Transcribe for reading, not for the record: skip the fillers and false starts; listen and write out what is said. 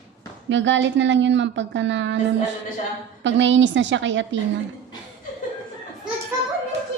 Gagalit na lang yun, ma'am, pagka na ano na Ano na siya? Pag nainis na siya kay Athena.